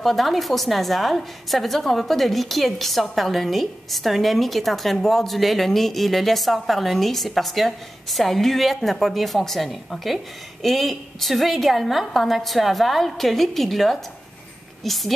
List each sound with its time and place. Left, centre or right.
0.0 s a woman's voice: centre